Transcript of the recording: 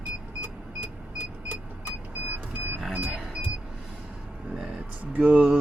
And let's go.